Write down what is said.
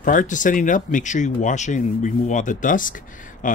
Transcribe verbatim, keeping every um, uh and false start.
Prior to setting it up, make sure you wash it and remove all the dust. Uh,